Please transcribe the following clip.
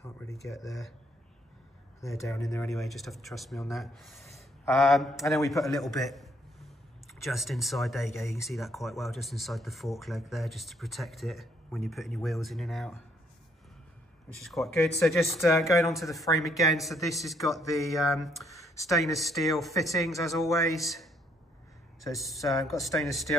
Can't really get there. They're down in there anyway, just have to trust me on that. And then we put a little bit just inside, there you go, you can see that quite well, just inside the fork leg there, just to protect it when you're putting your wheels in and out, which is quite good. So just going onto the frame again. So this has got the stainless steel fittings as always. So it's got stainless steel.